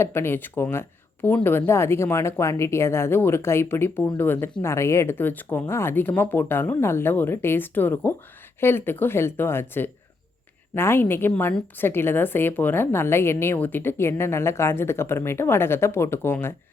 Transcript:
Cut பண்ணி வச்சுக்கோங்க. பூண்டு வந்து அதிகமான குவான்டிட்டி, அதாவது ஒரு கைப்பிடி பூண்டு வந்துட்டு நிறைய எடுத்து வச்சுக்கோங்க. அதிகமாக போட்டாலும் நல்ல ஒரு டேஸ்ட்டும் இருக்கும், ஹெல்த்துக்கும் ஹெல்த்தும் ஆச்சு. நான் இன்றைக்கி மண் சட்டியில் தான் செய்ய போகிறேன். நல்லா எண்ணெயை ஊற்றிட்டு எண்ணெய் நல்லா காஞ்சதுக்கப்புறமேட்டு வடகத்தை போட்டுக்கோங்க.